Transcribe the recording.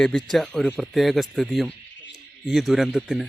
ലഭിച്ച ഒരു പ്രത്യേക സ്ഥിതിയും ഈ ദുരന്തത്തിന്.